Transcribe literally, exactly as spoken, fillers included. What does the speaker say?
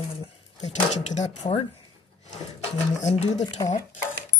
Pay attention to that part. So let me undo the top.